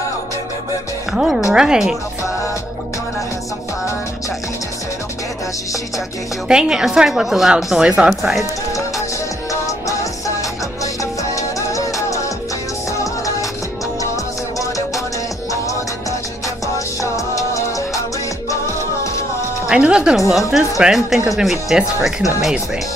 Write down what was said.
All right. Dang it, I'm sorry about the loud noise outside. I knew I was gonna love this, but I didn't think it was gonna be this freaking amazing.